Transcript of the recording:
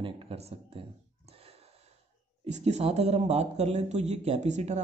Connect कर सकते हैं। इसके साथ अगर हम बात कर लें तो ये कैपेसिटर।